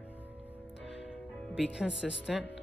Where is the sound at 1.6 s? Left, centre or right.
Right.